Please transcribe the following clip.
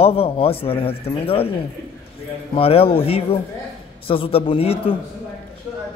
Ó, esse laranja também daorinha. Amarelo, horrível. Esse azul tá bonito.